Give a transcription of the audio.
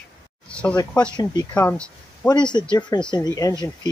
So the question becomes, what is the difference in the engine features?